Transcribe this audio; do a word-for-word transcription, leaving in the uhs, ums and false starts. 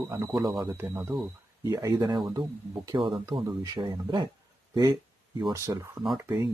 ಅನುಕೂಲವಾಗುತ್ತೆ ಅನ್ನೋದು ಈ ಐದನೇ ಒಂದು ಮುಖ್ಯವಾದಂಥ ಒಂದು ವಿಷಯ ಏನಂದರೆ, pay yourself, not paying.